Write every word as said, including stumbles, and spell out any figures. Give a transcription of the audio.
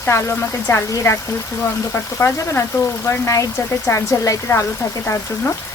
আলো আমাকে জ্বালিয়ে রাখতে হবে, পুরো অন্ধকার তো করা যাবে না। তো ওভারনাইট যাতে চার্জার লাইটের আলো থাকে তার জন্য।